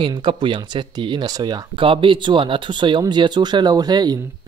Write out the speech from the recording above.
In ka pui ang che tiin a sawi a. Gabi chuan a thusawi awmzia chu hre lo hle in.